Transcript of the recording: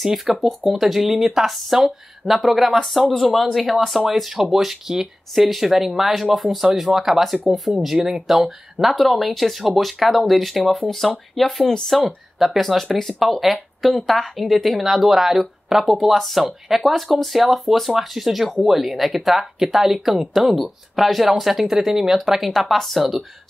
Específica por conta de limitação na programação dos humanos em relação a esses robôs que, se eles tiverem mais de uma função, eles vão acabar se confundindo. Então, naturalmente, esses robôs, cada um deles tem uma função, e a função da personagem principal é cantar em determinado horário para a população. É quase como se ela fosse um artista de rua ali, né, que tá ali cantando para gerar um certo entretenimento para quem tá passando.